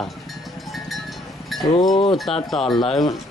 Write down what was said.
Ub, tab tom lawv.